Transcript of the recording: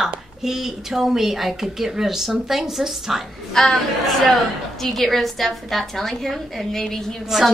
He told me I could get rid of some things this time. So do you get rid of stuff without telling him? And maybe he would want